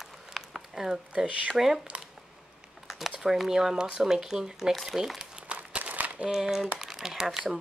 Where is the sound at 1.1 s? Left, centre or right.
Right.